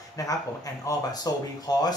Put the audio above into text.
นะครับผม and all but so because.